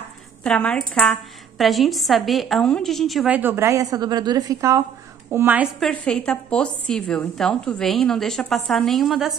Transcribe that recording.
Pra marcar, pra gente saber aonde a gente vai dobrar e essa dobradura ficar, ó, o mais perfeita possível. Então, tu vem e não deixa passar nenhuma das